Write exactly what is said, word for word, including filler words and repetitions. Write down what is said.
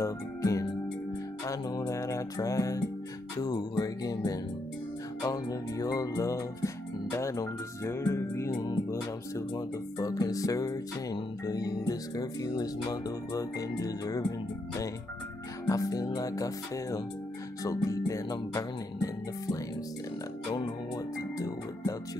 Love again. I know that I tried to break and bend all of your love, and I don't deserve you, but I'm still motherfucking searching for you. This curfew is motherfucking deserving the pain. I feel like I fell so deep and I'm burning in the flames, and I don't know what to do without you.